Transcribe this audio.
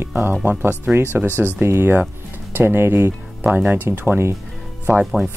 OnePlus 3. So this is the 1080 by 1920 5.5.